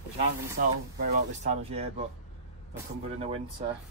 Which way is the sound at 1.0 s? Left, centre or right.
Centre.